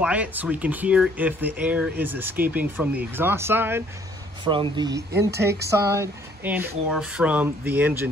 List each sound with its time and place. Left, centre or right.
0.0 s speech: centre